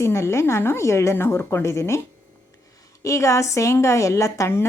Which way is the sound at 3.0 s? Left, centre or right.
Left.